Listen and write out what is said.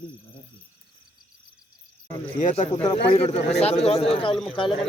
ಏತ ಕುತ್ತರ ಪೈರು.